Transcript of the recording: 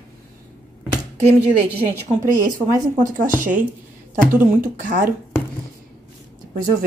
Creme de leite, gente, comprei esse, foi o mais em conta que eu achei. Tá tudo muito caro. Depois eu vejo.